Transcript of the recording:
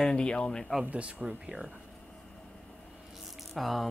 Identity element of this group here.